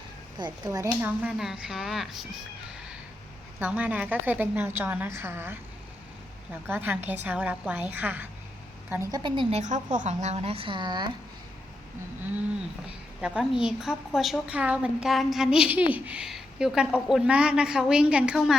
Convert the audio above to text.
เปิดตัวด้วยน้องมานาค่ะ น้องมานาก็เคยเป็นแมวจรนะคะ แล้วก็ทางเคสเฮาส์รับไว้ค่ะ ตอนนี้ก็เป็นหนึ่งในครอบครัวของเรานะคะ แล้วก็มีครอบครัวชั่วคราวเหมือนกันค่ะนี่ อยู่กันอบอุ่นมากนะคะ วิ่งกันเข้ามา